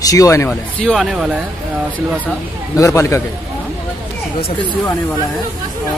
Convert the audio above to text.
CO आने वाले हैं। सीओ आने वाला है सिलवासा नगर पालिका के सीओ आने वाला है।